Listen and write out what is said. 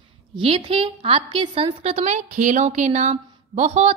ये थे आपके संस्कृत में खेलों के नाम। बहुत।